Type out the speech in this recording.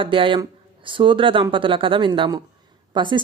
అధ్యాయం శూద్ర దంపతుల కథ విందాము.